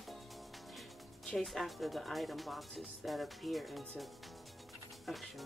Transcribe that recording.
Chase after the item boxes that appear in selection.